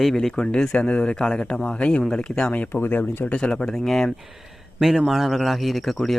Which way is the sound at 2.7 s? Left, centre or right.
Left.